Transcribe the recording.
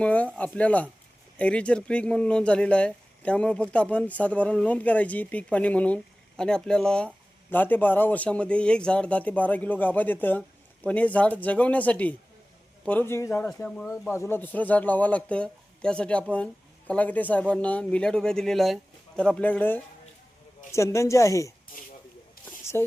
आपल्याला ॲग्रिकल्चर पीक म्हणून नोंद झालेलं आहे. त्यामुळे फक्त आपण सातबारा नोंद करायची पीक पाणी म्हणून आणि आपल्याला 10 ते 12 वर्षामध्ये एक झाड 10 ते 12 किलो गाभा देतं. पण हे झाड जगवण्यासाठी परोपजीवी झाड असल्यामुळं बाजूला दुसरं झाड लावावं लागतं. त्यासाठी आपण कलागते साहेबांना मिल्या डुब्या दिलेला आहे. तर आपल्याकडं चंदन जे आहे.